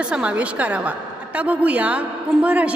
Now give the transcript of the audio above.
समावेश करावा. आता बघूया कुंभ राशी.